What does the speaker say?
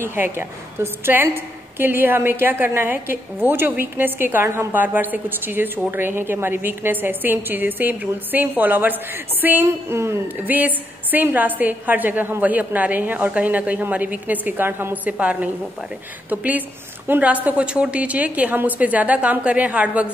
है क्या। तो स्ट्रेंथ के लिए हमें क्या करना है कि वो जो वीकनेस के कारण हम बार बार से कुछ चीज़ें छोड़ रहे हैं कि हमारी वीकनेस है, सेम चीज़ें, same rule, same followers, same ways, same रास्ते हर जगह हम वही अपना रहे हैं और कहीं ना कहीं हमारी वीकनेस के कारण हम उससे पार नहीं हो पा रहे। तो प्लीज़ उन रास्तों को छोड़ दीजिए कि हम उस पर ज़्यादा काम कर रहे हैं, हार्डवर्क।